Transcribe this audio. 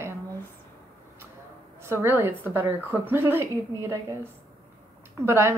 Animals. So really it's the better equipment that you'd need, I guess. But I'm